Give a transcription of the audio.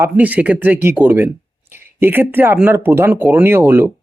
আপনি সেক্ষেত্রে কি করবেন? এক্ষেত্রে আপনার প্রধান করণীয় হলো